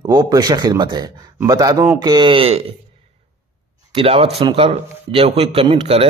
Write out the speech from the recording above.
वो पेश खिदमत है। बता दूं कि तिलावत सुनकर जब कोई कमेंट करे।